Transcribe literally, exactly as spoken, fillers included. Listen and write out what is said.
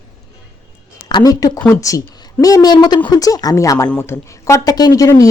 আমি একটু খুঁজছি, মেয়ে মেয়ের মতন খুঁজছে, আমি আমার মতন। কর্তাকে এই জন্য নিয়ে।